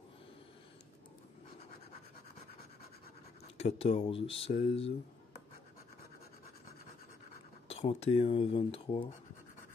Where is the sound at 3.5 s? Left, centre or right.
Left.